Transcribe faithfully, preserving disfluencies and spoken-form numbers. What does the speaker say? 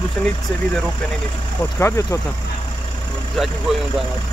Se niti se vide rupe, ni ništa. Od kad je to tako? Zadnjih godinu dana.